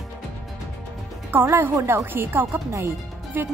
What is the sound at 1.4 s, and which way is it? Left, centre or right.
A woman's voice, right.